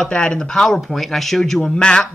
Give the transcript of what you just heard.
That in the PowerPoint, and I showed you a map.